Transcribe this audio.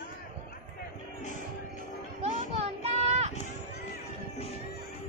Tuh, Bonda.